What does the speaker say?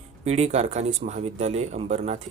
PD Karkhanis महाविद्यालय, अंबरनाथ.